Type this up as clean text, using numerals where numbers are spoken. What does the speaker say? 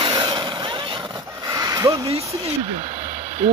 Lan neysin iyi?